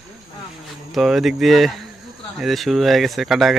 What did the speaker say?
তো এদিক দিয়ে এই যে শুরু হয়ে গেছে কাটা।